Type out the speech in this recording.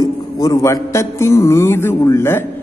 ஒரு வட்டத்தின் மீது உள்ள